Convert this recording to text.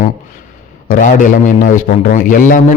Rod எல்லாமே என்ன use பண்ணுறோம் எல்லாமே.